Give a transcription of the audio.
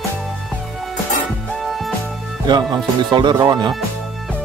Ya, langsung disolder kawan ya.